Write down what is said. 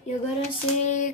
You're gonna see.